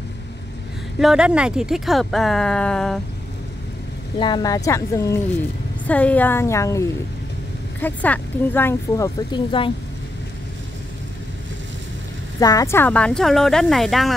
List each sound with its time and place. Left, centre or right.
0.9 s speech: centre
4.2 s speech: centre
12.4 s speech: centre